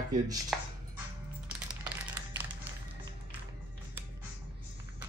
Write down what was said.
Packaged.